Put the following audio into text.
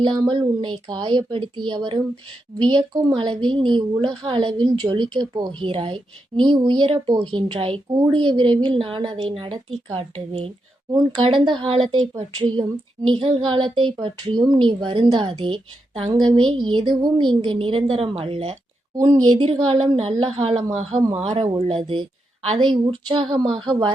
இல்லாமல் உன்னை காயப்படுத்தியவரும் வியக்கும் அளவில் நீ உலக அளவில் ஜொலிக்கப் போகிறாய். நீ உயரப் போகின்றாய். கூடிய விரைவில் நான் அதை நடத்தி காட்டுவேன். உன் கடந்த காலத்தை பற்றியும் நிகழ்காலத்தை பற்றியும் நீ வருந்தாதே தங்கமே. எதுவும் இங்கு நிரந்தரம் அல்ல. உன் எதிர்காலம் நல்ல காலமாக மாற உள்ளது. அதை உற்சாகமாக.